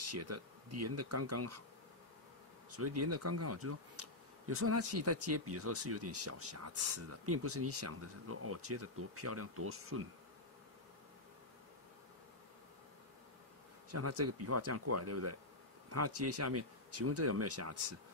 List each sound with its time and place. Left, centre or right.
0.0 s speech: right
2.7 s speech: right
13.9 s speech: right